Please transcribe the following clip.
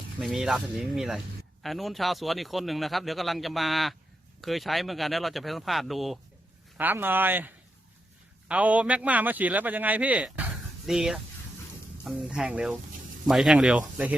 ไม่มีราสนิมไม่มีอะไร อันนู้นชาวสวนอีกคนหนึ่งนะครับ เดี๋ยวกำลังจะมาเคยใช้เหมือนกันแล้วเราจะไปสัมภาษณ์ดู ถามหน่อย เอาแมกมามาฉีดแล้วเป็นยังไงพี่ ดีอะมันแห้งเร็ว ใบแห้งเร็ว เลยเห็น